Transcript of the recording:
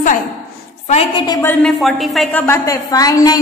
5। 5 के टेबल में 45 कब आता है? 5 9।